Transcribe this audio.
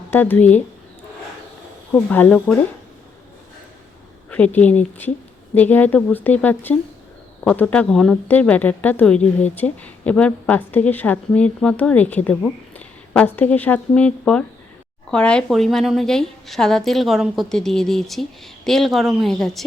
হাতটা ধুয়ে খুব ভালো করে ফেটিয়ে নিচ্ছি। দেখে হয়তো বুঝতেই পারছেন কতটা ঘনত্বের ব্যাটারটা তৈরি হয়েছে। এবার 5 থেকে 7 মিনিট মতো রেখে দেবো। 5 থেকে 7 মিনিট পর কড়াইয়ে পরিমাণ অনুযায়ী সাদা তেল গরম করতে দিয়ে দিয়েছি। তেল গরম হয়ে গেছে।